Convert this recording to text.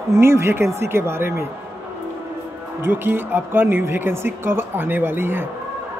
New vacancy के बारे में, जो कि आपका न्यू वैकेंसी कब आने वाली है।